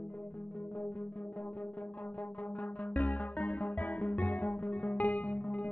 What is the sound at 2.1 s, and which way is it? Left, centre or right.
Music, left.